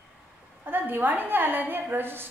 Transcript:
आता दिवाणी न्यायालयाने.